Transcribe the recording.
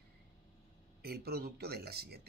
El producto de las 7